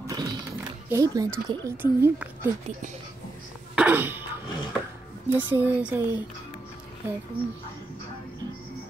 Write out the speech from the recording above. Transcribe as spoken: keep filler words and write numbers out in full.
Yeah, he playing two K eighteen. He addicted. Yes, it is a.